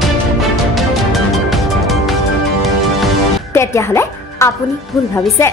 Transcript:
তেতিয়াহ'লে আপুনি ভুল ভাবিছে।